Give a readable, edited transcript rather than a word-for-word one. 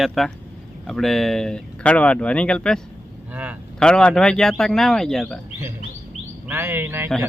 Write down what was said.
હતા આપણે ખડ વાઢવા નહીં કલ્પેશ? હા. ખડ વાઢવા ગયા હતા કે નાવા ગયા હતા? ના, એ નાખ્યા.